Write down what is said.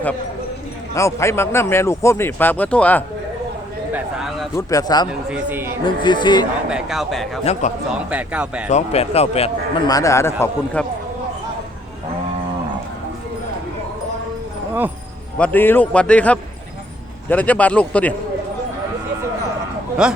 ครับ เอาไผมักน้ำแม่ลูกโคมนี่ฝากเบอร์โทรอ่ะ 83ครับ 083 144 144 2898ครับ ยังก่อน 2898 2898 มันมาได้อ่ะได้ขอบคุณครับ เอาหวัดดีลูกหวัดดีครับ จะได้จะบาทลูกตัวนี้ ฮะ